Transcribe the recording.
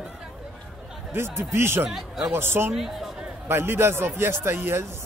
This division that was sown by leaders of yesteryears.